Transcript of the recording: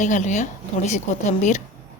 घालूया थोडीशी कोथिंबीर.